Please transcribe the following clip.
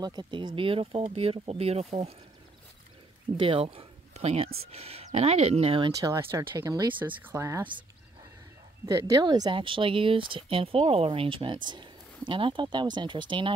Look at these beautiful, beautiful, beautiful dill plants. And I didn't know until I started taking Lisa's class that dill is actually used in floral arrangements. And I thought that was interesting.